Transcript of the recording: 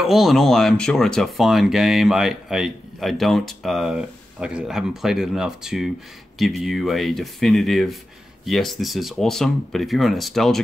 All in all, I'm sure it's a fine game. I don't, like I said, I haven't played it enough to give you a definitive, yes, this is awesome. But if you're a nostalgia